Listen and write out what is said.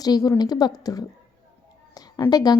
శ్రీగురునికి భక్తుడు. అంటే.